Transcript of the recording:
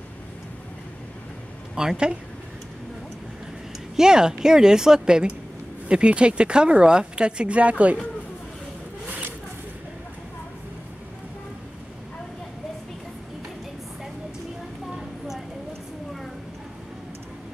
Aren't they? No. Yeah, here it is. Look, baby. If you take the cover off, that's exactly. I would get this because you can extend it to be like that, but it looks more.